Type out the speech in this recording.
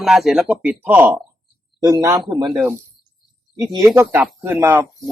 นาเสร็จแล้วก็ปิดท่อ ตึงน้ำขึ้นเหมือนเดิม วิธีนี้ก็กลับขึ้นมา